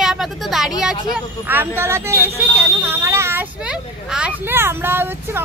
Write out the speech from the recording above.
আপাতত দাঁড়িয়ে আছি আমতলাতে এসে, কেন মামারা আসবে, আসলে আমরা হচ্ছে।